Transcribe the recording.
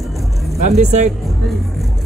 Ma'am this side.